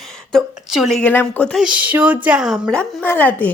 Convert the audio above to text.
তো চলে গেলাম কোথায়? সোজা আমরা মেলাতে।